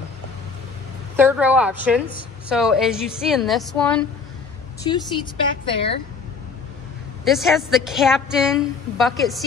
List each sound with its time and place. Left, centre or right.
1.1 s a woman's voice: centre
5.7 s speech: centre
7.2 s a woman's voice: centre